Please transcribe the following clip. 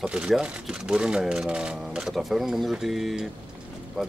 Στα παιδιά και που μπορούν να καταφέρουν. Νομίζω ότι.